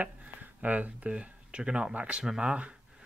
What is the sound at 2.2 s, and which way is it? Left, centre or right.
Speech, centre.